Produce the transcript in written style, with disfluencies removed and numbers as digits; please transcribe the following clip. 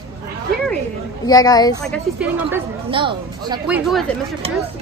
Period. Yeah, guys. I guess he's standing on business. No. Wait, who is it? Mr. Cruz?